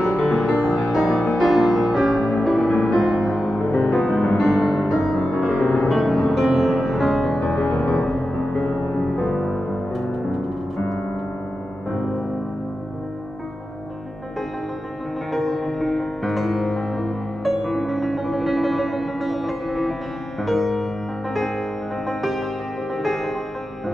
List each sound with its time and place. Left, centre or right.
0.0 s music: centre
7.2 s music: centre
15.3 s music: centre
23.0 s music: centre